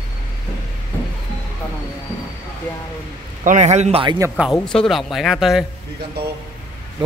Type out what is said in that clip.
Con này Kia luôn. Con này 207 nhập khẩu, số tự động bản AT. Picanto.